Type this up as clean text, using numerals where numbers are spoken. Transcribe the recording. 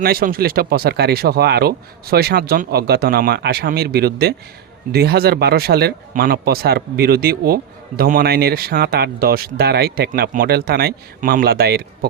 সংশ্লিষ্ট পাচারকারী সহ আরও ৬-৭ জন অজ্ঞাতনামা আসামির বিরুদ্ধে ২০১২ সালের মানব পাচার বিরোধী ও দমন আইনের ৭, ৮, ১০ ধারায় টেকনাফ মডেল থানায় মামলা দায়ের।